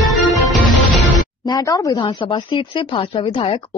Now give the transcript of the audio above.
नहटौर विधानसभा seat से भाजपा विधायक